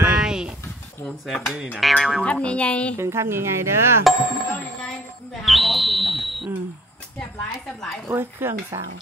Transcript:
โคตรแซ่บด้วยนี่นะ คำใหญ่ ๆ เป็นคำใหญ่ๆ เด้อ แซ่บหลาย แซ่บหลาย โอ้ย เครื่องสาว